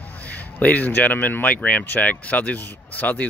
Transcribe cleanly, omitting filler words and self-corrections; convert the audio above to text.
Ladies and gentlemen, Mike Ramchek, Southeast